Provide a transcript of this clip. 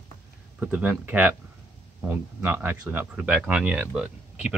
Put the vent cap, well, not actually not put it back on yet, but keep an